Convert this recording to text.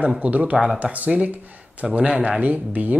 قدرته على تحصيلك، فبناء عليه.